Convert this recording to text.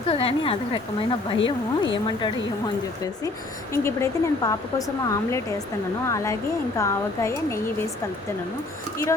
కానీ అదో రకమైన భయము, ఏమంటాడో ఏమో అని చెప్పేసి. ఇంక ఇప్పుడైతే నేను పాప కోసం ఆమ్లెట్ వేస్తున్నాను. అలాగే ఇంకా ఆవకాయ నెయ్యి వేసి కలుపుతున్నాను. ఈరోజు.